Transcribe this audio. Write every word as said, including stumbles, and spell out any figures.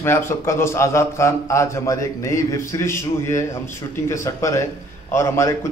मैं आप सबका दोस्त आज़ाद खान। आज हमारी एक नई वेब सीरीज शुरू हुई है। हम शूटिंग के सेट पर है और हमारे कुछ।